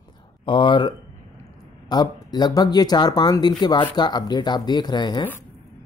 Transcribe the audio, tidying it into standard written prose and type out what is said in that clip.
और अब लगभग ये 4-5 दिन के बाद का अपडेट आप देख रहे हैं।